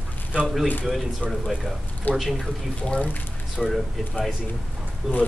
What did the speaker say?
Felt really good in sort of like a fortune cookie form, sort of advising, little.